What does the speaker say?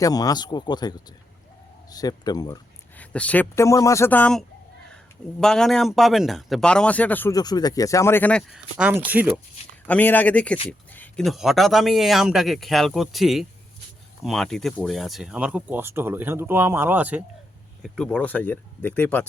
এটা মাস কোথায় হচ্ছে? সেপ্টেম্বর। তো সেপ্টেম্বর মাসে তো আম বাগানে আম পাবেন না। তো 12 মাসে একটা সুযোগ সুবিধা কী আছে? আমার এখানে আম ছিল, আমি এর আগে দেখেছি, কিন্তু হঠাৎ আমি এই আমটাকে খেয়াল করছি মাটিতে পড়ে আছে। আমার খুব কষ্ট হলো। এখানে দুটো আম আরও আছে, একটু বড় সাইজের, দেখতেই পাচ্ছেন।